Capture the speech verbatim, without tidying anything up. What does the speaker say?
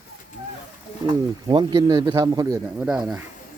อืมหวงกินเนี่ยไปทำคนอื่นอ่ะไม่ได้นะ